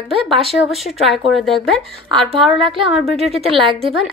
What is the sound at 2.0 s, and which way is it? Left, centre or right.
Speech, right.